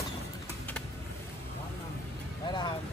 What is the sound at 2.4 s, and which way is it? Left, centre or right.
Vehicle, centre.